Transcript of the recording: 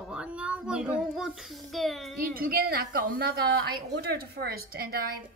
아니하고 요거 두 개. 이 두 개는 아까 엄마가 I ordered first and I